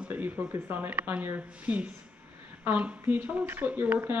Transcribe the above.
That you focused on it on your piece. Can you tell us what you're working